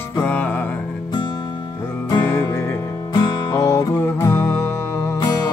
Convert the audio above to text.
Pride and leave it all behind.